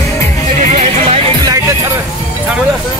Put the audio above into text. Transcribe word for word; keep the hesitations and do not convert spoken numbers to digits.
লাইটটা ছাড়ো।